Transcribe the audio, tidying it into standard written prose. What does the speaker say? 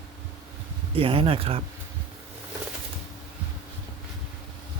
เอียงให้หน่อยครับ